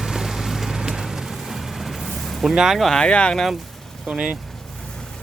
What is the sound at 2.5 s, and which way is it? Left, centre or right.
Speech, centre.